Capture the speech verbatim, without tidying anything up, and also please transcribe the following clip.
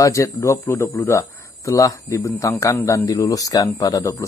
Bajet dua ribu dua puluh dua telah dibentangkan dan diluluskan pada dua puluh.